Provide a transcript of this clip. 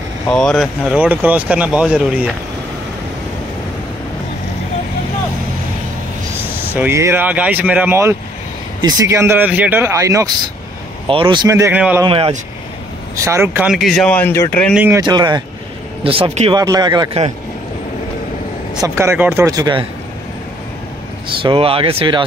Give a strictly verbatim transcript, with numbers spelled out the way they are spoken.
और road cross करना बहुत ज़रूरी है। सो, ये रहा गाइस मेरा मॉल, इसी के अंदर है थिएटर आइनॉक्स, और उसमें देखने वाला हूँ मैं आज शाहरुख खान की जवान, जो ट्रेंडिंग में चल रहा है, जो सबकी वाट लगा के रखा है, सबका रिकॉर्ड तोड़ चुका है। सो, आगे से भी।